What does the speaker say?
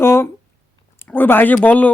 তো ওই ভাই যে বললো।